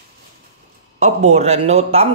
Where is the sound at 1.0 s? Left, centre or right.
Right.